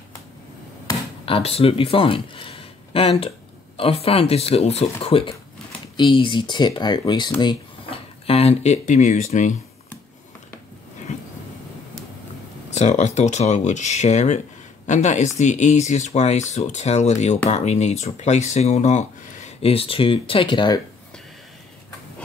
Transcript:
Absolutely fine. And I found this little sort of quick, easy tip out recently, and it bemused me. So I thought I would share it. And that is the easiest way to sort of tell whether your battery needs replacing or not, is to take it out.